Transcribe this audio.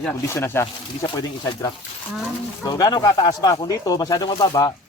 Kondisyon na siya. Hindi siya pwedeng i-side graft. So, gaano kataas ba? Kung dito, masyadong mababa,